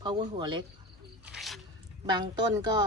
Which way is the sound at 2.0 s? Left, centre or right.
Centre.